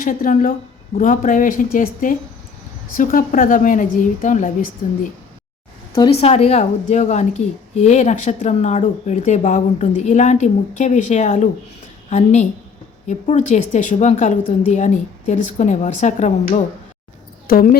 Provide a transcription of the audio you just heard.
నక్షత్రంలో గృహప్రవేశం చేస్తే సుఖప్రదమైన జీవితం లభిస్తుంది. తొలిసారిగా ఉద్యోగానికి ఏ నక్షత్రం నాడు పెడితే బాగుంటుంది? ఇలాంటి ముఖ్య విషయాలు అన్నీ ఎప్పుడు చేస్తే శుభం కలుగుతుంది అని తెలుసుకునే వరుస క్రమంలో 9.